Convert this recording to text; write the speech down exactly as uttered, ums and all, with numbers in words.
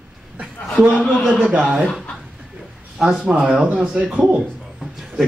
So I looked at the guy, I smiled, and I said, cool. The